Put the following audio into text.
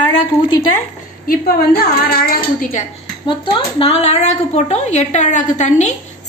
ஆழாக்கு ஊற்றிட்டேன். இப்போ வந்து 6 ஆழாக்கு ஊற்றிட்டேன். மொத்தம் 4 ஆழாக்கு போட்டோம், 8 ஆழாக்கு தண்ணி.